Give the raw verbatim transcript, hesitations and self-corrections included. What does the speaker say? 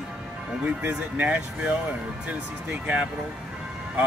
When we visit Nashville and the Tennessee State Capitol.